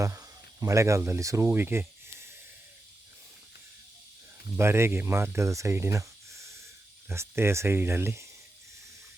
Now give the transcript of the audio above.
ಮಳೆಗಾಲದಲ್ಲಿ ಸುರುವಿಗೆ ಬರೆಗೆ ಮಾರ್ಗದ ಸೈಡಿನ ರಸ್ತೆಯ ಸೈಡಲ್ಲಿ.